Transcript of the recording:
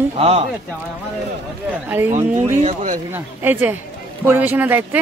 আর এই মুড়ি, এই যে পরিবেশনের দায়িত্বে।